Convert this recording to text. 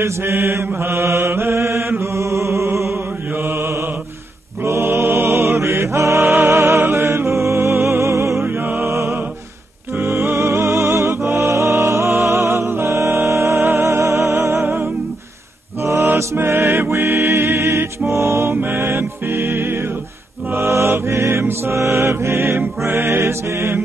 Him, hallelujah. Glory, hallelujah, to the Lamb. Thus may we each moment feel, love him, serve him, praise him.